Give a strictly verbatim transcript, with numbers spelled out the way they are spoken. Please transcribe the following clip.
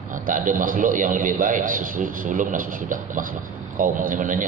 Ha, tak ada makhluk yang lebih baik sebelum dan sesudah makhluk kaum. Ini maknanya.